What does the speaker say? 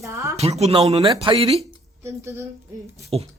불꽃 나오는 애? 파이리? 뜬뜨든. 응. 오.